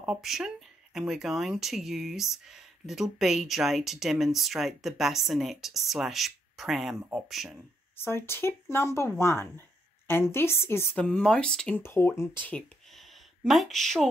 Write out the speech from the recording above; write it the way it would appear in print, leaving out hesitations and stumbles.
Option, and we're going to use little BJ to demonstrate the bassinet slash pram option. So tip number one, and this is the most important tip, make sure